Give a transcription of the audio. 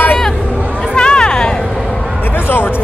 It's hot. If it's over